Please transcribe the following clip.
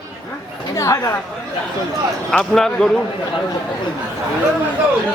আপনার গরু?